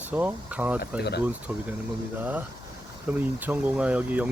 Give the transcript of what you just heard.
강화도까지 논스톱이 되는 겁니다. 그러면 인천공항 여기.